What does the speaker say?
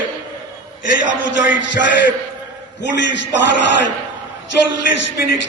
এই আবু জাহিদ সাহেব পুলিশ পাহারায় 40 মিনিট।